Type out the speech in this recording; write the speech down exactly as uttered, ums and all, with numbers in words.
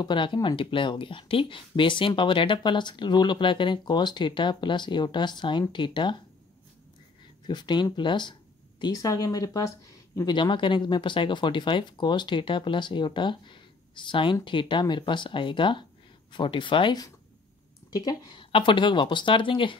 ऊपर आके मल्टीप्लाई हो गया, ठीक। Base same power add up वाला रूल अप्लाई करें, cos theta plus iota sine theta fifteen plus तीस आ गया मेरे पास। इनको जमा करेंगे तो मेरे पास आएगा forty five, cos theta plus iota sine theta मेरे पास आएगा फोर्टी फाइव, ठीक है। अब फोर्टी फाइव वापस उतार देंगे।